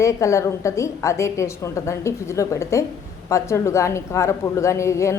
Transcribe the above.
అదే కలర్ ఉంటుంది, అదే టేస్ట్ ఉంటుందండి. ఫ్రిడ్జ్లో పెడితే పచ్చళ్ళు కానీ కారపొళ్ళు కానీ.